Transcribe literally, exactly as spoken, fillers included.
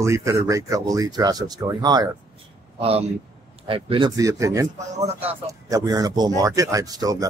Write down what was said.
Belief that a rate cut will lead to assets going higher. Um, I've been of the opinion that we are in a bull market. I still have not.